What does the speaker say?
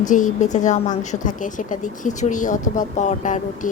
যেই বেঁচে যাওয়া মাংস থাকে সেটা দিয়ে খিচুড়ি অথবা পরোটা, রুটি।